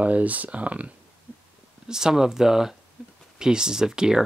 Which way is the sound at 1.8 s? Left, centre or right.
Centre.